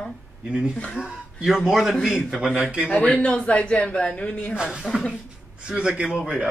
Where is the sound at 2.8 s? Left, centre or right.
Left.